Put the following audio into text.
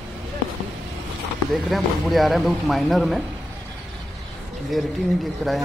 देख रहे हैं बुड़बुड़े आ रहे हैं बहुत माइनर में, क्लियरिटी नहीं दिख रहा है।